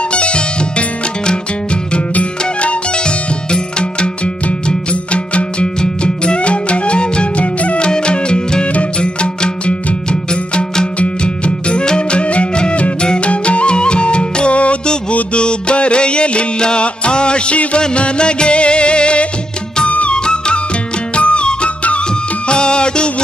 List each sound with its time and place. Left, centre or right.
0.1 s music: left
3.0 s music: left
5.1 s music: left
5.8 s music: left
12.2 s music: left
13.0 s music: left
13.3 s music: left
19.9 s music: left
20.2 s music: left